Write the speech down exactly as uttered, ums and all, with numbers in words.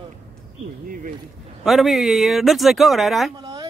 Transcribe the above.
Đấy, nó bị đứt dây cước ở đấy đấy.